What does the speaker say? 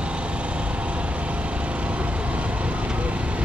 (no speech)